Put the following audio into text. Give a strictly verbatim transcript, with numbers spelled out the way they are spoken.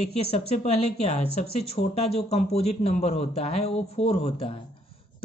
देखिए सबसे पहले क्या है, सबसे छोटा जो कंपोजिट नंबर होता है वो फोर होता है।